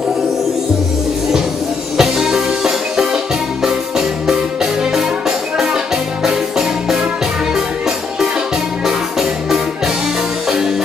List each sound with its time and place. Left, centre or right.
2.0 s music: centre